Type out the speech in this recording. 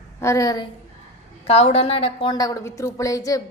ଆରେ ଆରେ, କାଉଡ଼ା ନା ଏଇଟା କ'ଣଟା ଗୋଟେ ଭିତରକୁ ପଳେଇ।